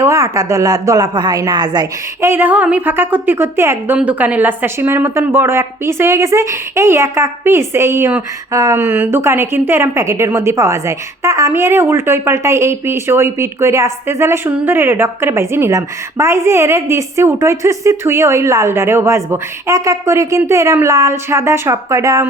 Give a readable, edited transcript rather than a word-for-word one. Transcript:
আটা দলা দলা ফাহাই না যায়। এই দেখো আমি ফাঁকা করতে করতে একদম দোকানের লাচ্ছা সিমের মতন বড় এক পিস হয়ে গেছে। এই এক এক পিস এই দোকানে কিন্তু এরম প্যাকেটের মধ্যে পাওয়া যায়। তা আমি এরে উল্টোই পাল্টাই এই পিস ওই পিঠ করে আসতে গেলে সুন্দর এরে ডক করে বাইজে নিলাম। বাইজে এরে দিচ্ছি, উঠোই থুচ্ছি, থুয়ে ওই লালডারেও ভাজবো। এক এক করে কিন্তু এরম লাল সাদা সব কয়টা।